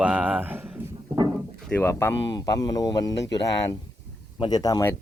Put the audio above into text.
ที่ว่าปั๊มมนูมัน1.5มันจะทำให้